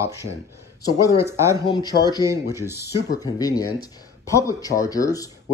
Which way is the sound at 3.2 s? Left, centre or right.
Centre.